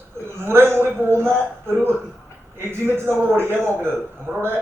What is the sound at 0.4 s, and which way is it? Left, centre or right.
A man's voice, right.